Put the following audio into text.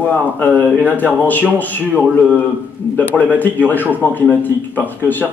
Une intervention sur la problématique du réchauffement climatique, parce que certains